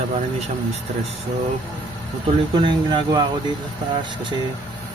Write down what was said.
Para hindi siya ma-stress. So, tutuloy ko na yung ginagawa ko dito sa taas kasi.